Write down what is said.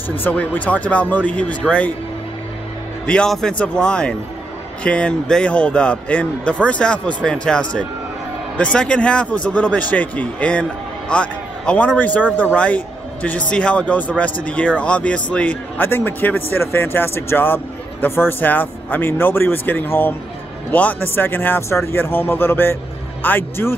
And so we talked about Moody. He was great. The offensive line, can they hold up? And the first half was fantastic. The second half was a little bit shaky, and I want to reserve the right to just see how it goes the rest of the year. Obviously, I think McKivitz did a fantastic job the first half. I mean, nobody was getting home. Watt in the second half started to get home a little bit. I do